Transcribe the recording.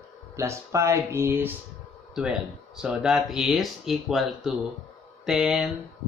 Plus 5 is 12. So that is equal to 10.